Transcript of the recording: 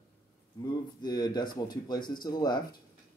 Move the decimal 2 places to the left.